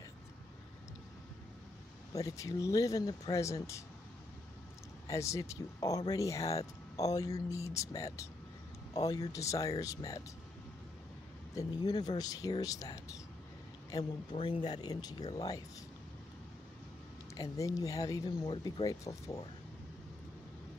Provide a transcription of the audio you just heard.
But if you live in the present as if you already have all your needs met, all your desires met, then the universe hears that and will bring that into your life. And then you have even more to be grateful for.